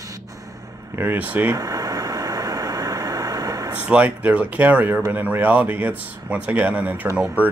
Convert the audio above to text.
Here you see, it's like there's a carrier, but in reality it's, once again, an internal burr